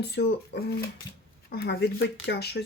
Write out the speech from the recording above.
Ага, відбиття щось.